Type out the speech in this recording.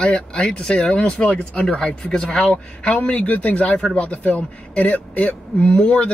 I hate to say it, I almost feel like it's underhyped because of how many good things I've heard about the film, and it more than